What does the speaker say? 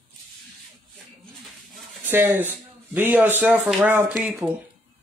Says, be yourself around people.